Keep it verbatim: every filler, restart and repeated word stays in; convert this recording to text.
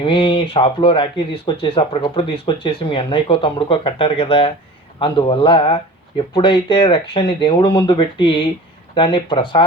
మీ షాప్లో రాఖీ తీసుకొచ్చేసి అప్పటికప్పుడు తీసుకొచ్చేసి మీ అన్నయ్యకో తమ్ముడికో కట్టారు కదా. అందువల్ల ఎప్పుడైతే రక్షని దేవుడి ముందు పెట్టి దాన్ని ప్రసాదం.